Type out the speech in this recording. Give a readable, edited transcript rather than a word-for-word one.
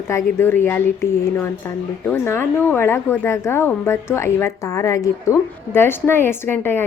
ಗೊತ್ತಾಗಿದ್ದು ರಿಯಾಲಿಟಿ ಏನು ಅಂತ ಅಂದ್ಬಿಟ್ಟು. ನಾನು ಒಳಗೆ ಹೋದಾಗ 9:56 ಆಗಿತ್ತು. ದರ್ಶನ ಎಷ್ಟು ಗಂಟೆಗೆ?